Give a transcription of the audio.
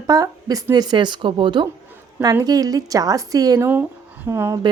ಸ್ವಲ್ಪ ಬಿಸಿನೀರು ಸೇರಿಸ್ಕೋಬೋದು. ನನಗೆ ಇಲ್ಲಿ ಜಾಸ್ತಿ ಏನು.